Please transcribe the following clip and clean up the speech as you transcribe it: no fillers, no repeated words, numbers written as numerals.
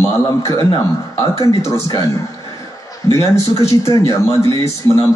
Malam ke-6 akan diteruskan. Dengan sukacitanya majlis.